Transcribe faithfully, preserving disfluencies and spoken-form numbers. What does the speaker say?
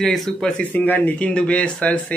Super singer Nitin Dubey sir से।